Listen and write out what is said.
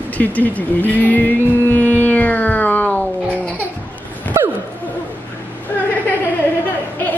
Boom.